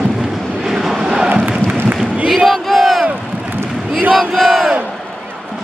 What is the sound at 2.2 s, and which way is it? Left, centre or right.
Crowd, centre.